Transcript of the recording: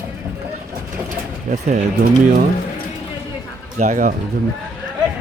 ঠিক আছে, জমিও জায়গা জমি।